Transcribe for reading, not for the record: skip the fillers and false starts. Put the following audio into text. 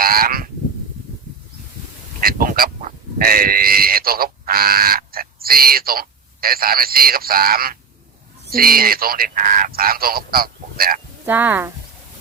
3ให้ตรงกับ ให้ตรงกับ5 4ตรงใช้3ให้4กับ3 4ให้ตรงเลข5 3ตรงกับ9เนี่ย จ้า